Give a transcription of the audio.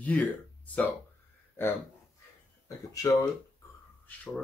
Year. So, I could show it. Sure.